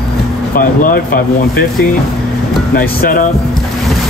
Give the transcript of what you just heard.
5 lug, 5 150. Nice setup.